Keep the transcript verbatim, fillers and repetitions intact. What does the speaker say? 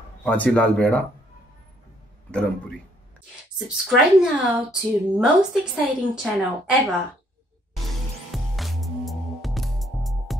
Panchilal Bera, Dharampuri. Subscribe now to most exciting channel ever.